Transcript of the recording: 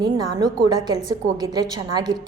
ನಾನು ಕೂಡ ಕೆಲ್ಸಕ್ಕೆ ಹೋಗಿದ್ರೆ ಚೆನ್ನಾಗಿರ್ತಿತ್ತು.